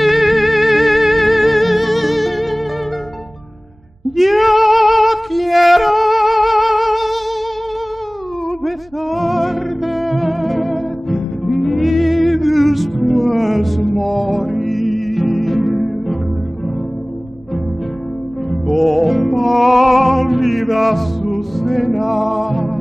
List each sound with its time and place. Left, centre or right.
0.0 s music: centre
4.2 s music: centre
8.6 s music: centre
18.7 s music: centre